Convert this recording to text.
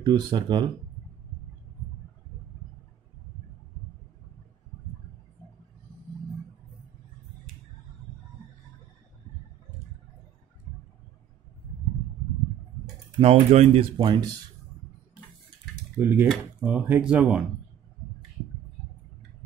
To circle. Now join these points, we'll get a hexagon.